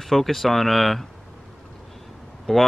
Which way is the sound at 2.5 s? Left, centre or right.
Centre.